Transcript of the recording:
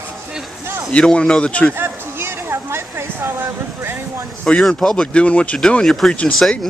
No. You don't want to know the truth. It's not up to you to have my face all over for anyone to see. Oh, you're in public doing what you're doing. You're preaching Satan.